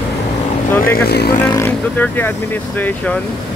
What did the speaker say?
So legacy ito ng Duterte administration.